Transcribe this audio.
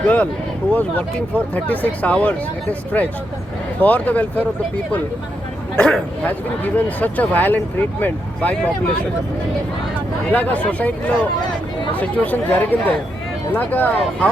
Girl who was working for 36 hours at a stretch for the welfare of the people has been given such a violent treatment by population. ఇలాగా సొసైటీలో situation జరిగిందే ఎలాగా?